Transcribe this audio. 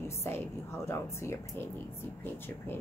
You save, you hold on to your pennies, you pinch your pennies.